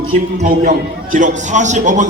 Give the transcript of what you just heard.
김보경 기록 45분.